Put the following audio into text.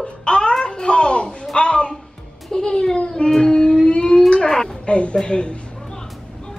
Are home. Hey, behave.